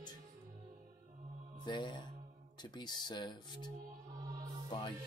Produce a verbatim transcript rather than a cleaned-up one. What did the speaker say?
There to be served by